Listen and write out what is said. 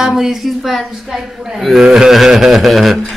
Amo, deschis după aia zici că ai curent.